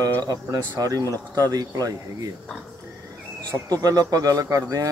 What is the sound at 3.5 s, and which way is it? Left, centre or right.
Speech, right.